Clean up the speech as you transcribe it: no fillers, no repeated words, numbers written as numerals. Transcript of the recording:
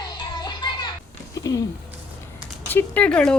ಚಿಟ್ಟೆಗಳು.